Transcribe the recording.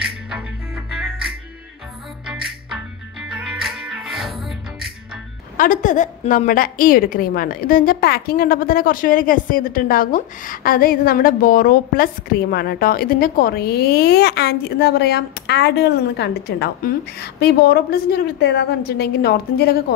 അടുത്തത് നമ്മുടെ ഈ ഒരു ക്രീമാണ്. ഇതിന്റെ പാക്കിംഗ് കണ്ടപ്പോൾ തന്നെ കുറച്ച് പേര് ഗസ് ചെയ്തിട്ടുണ്ടാകും. അത് ഇത് നമ്മുടെ ബോറോ പ്ലസ് ക്രീമാണ് കേട്ടോ. ഇതിന്റെ കുറേ എന്താ പറയുക ആഡുകൾ നിങ്ങൾ കണ്ടിട്ടുണ്ടാവും. അപ്പോൾ ഈ ബോറോ പ്ലസിന്റെ ഒരു പ്രത്യേകത എന്ന് വെച്ചിട്ടുണ്ടെങ്കിൽ നോർത്ത് ഇന്ത്യയിലൊക്കെ